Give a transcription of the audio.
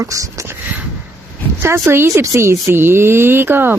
ถ้าซื้อ 24 สีก็